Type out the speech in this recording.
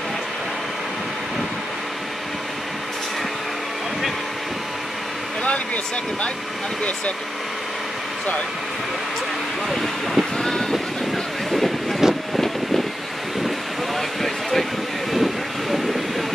It'll only be a second, mate. Only be a second. Sorry.